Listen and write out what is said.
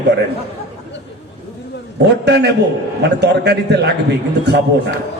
করেন। ভোটটা নেব মানে তরকারিতে লাগবে, কিন্তু খাবো না।